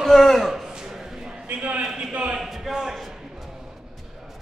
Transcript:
Keep going, keep going, keep going.